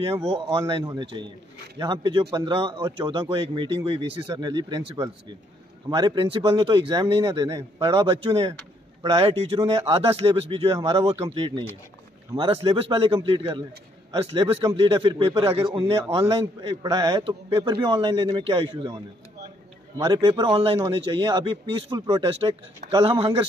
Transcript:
हैं वो ऑनलाइन होने चाहिए। यहाँ पे जो 15 और 14 को एक मीटिंग हुई वीसी सर ने ली प्रिंसिपल्स की। हमारे प्रिंसिपल ने तो एग्ज़ाम नहीं ना देने, पढ़ा बच्चों ने, पढ़ाया टीचरों ने, आधा सिलेबस भी जो है हमारा वो कंप्लीट नहीं है। हमारा सिलेबस पहले कंप्लीट कर लें, और सिलेबस कंप्लीट है फिर पेपर अगर उनने ऑनलाइन पढ़ाया है तो पेपर भी ऑनलाइन लेने में क्या इशूज़ है उन्हें। हमारे पेपर ऑनलाइन होने चाहिए। अभी पीसफुल प्रोटेस्ट है, कल हम हंगर।